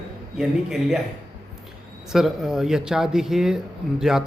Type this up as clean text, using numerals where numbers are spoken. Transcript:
यांनी केलेली आहे. सर, याच्या आधी हे जे आता.